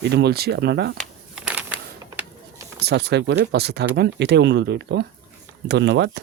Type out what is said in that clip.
এটা বলছি, আপনারা সাবস্ক্রাইব করে পাশে থাকবেন, এটাই অনুরোধ রইল। ধন্যবাদ।